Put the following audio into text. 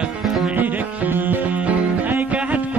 ምዒደኪ ኣይከሓድኩን።